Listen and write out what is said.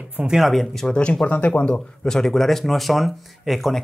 Funciona bien y sobre todo es importante cuando los auriculares no son conectados.